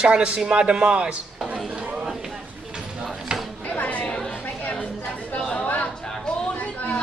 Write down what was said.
Trying to see my demise.